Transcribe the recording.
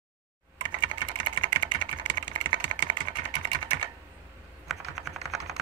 (no speech)